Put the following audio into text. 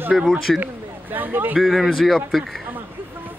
Ve Burçin düğünümüzü yaptık.